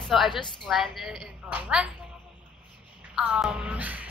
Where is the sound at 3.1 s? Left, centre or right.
Centre.